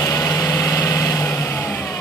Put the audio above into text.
(no speech)